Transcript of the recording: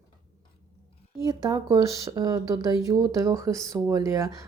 І також додаю трохи солі.